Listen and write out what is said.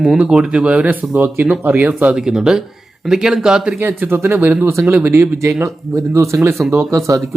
3 കോടി രൂപ വരെ സ്വന്തമാക്കിയെന്നും അറിയാൻ സാധിക്കുന്നുണ്ട്. എന്തൊക്കെയാണ് കാത്തിരിക്കാൻ ചിത്രത്തിന് വരും ദിവസങ്ങളിൽ വലിയ വിജയങ്ങൾ വരും ദിവസങ്ങളിൽ സ്വന്തമാക്കാൻ സാധിക്കും.